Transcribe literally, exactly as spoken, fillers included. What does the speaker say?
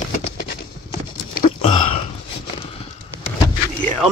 Uh, yeah, I'm